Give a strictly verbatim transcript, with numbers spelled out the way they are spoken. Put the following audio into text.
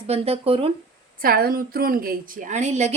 बंद करून चाळण उतरून घ्यायची आणि लगेच.